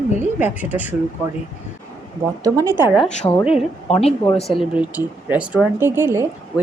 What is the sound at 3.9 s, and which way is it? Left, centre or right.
Speech, left.